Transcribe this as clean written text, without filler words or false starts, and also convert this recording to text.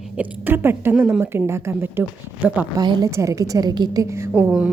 എത്ര പെട്ടെന്ന് നമുക്ക് ഉണ്ടാക്കാൻ പറ്റും. ഇപ്പോൾ പപ്പായെല്ലാം ചിരകി ചിരകിയിട്ട്.